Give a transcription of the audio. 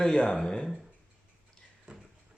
Wklejamy.